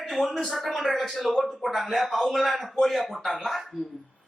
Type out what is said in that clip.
1 சட்டமன்ற எலெக்ஷன்ல ஓட்டு போட்டாங்களே, அப்ப அவங்க எல்லாம் என்ன போலியா போட்டாங்களா?